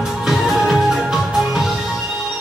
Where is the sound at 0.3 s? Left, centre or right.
Centre.